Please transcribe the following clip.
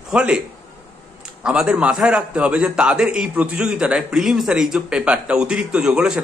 ফলে আমাদের মাথায় রাখতে হবে যে তাদের এই প্রতিযোগিতাটায় প্রিলিমসের এই যে পেপারটা অতিরিক্ত যোগ হলো, সেটা।